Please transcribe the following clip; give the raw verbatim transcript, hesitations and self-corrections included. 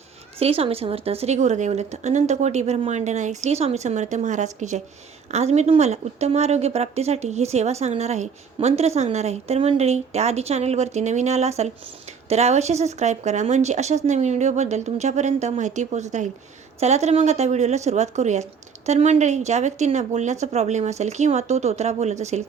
श्री स्वामी समर्थ, श्री गुरुदेव दत्त, अनंत कोटी ब्रह्मांड नायक श्री स्वामी समर्थ महाराज की जय. आज मी तुम्हाला उत्तम आरोग्य प्राप्तीसाठी ही सेवा सांगणार आहे, मंत्र सांगणार आहे. तर मंडळी, त्याआधी चॅनलवरती नवीन आला असाल तर अवश्य सबस्क्राईब करा, म्हणजे अशाच नवीन व्हिडिओबद्दल तुमच्यापर्यंत माहिती पोहोचत राहील. चला तर मग आता व्हिडिओला सुरुवात करूयात. तर मंडळी, ज्या व्यक्तींना बोलण्याचा प्रॉब्लेम असेल किंवा तो तोतरा बोलत असेल.